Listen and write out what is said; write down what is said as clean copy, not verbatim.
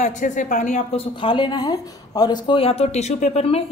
अच्छे से पानी आपको सुखा लेना है और इसको या तो टिश्यू पेपर में।